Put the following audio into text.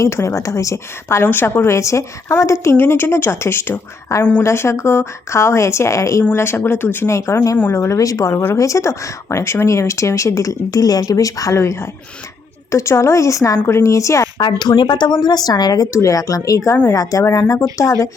ধনে পাতা হয়েছে, পালং শাকও রয়েছে, আমাদের তিনজনের জন্য যথেষ্ট। আর মূলা শাকও খাওয়া হয়েছে। আর এই মূলা শাকগুলো তুলছি না এই কারণে, মূলোগুলো বেশ বড় বড় হয়েছে, তো অনেক সময় নিরামিষ টিরামিষে দিলে আর কি বেশ ভালোই হয়। তো চলো এই যে স্নান করে নিয়েছি। আর ধনে পাতা বন্ধুরা স্নানের আগে তুলে রাখলাম এই কারণে রাতে আবার রান্না করতে হবে।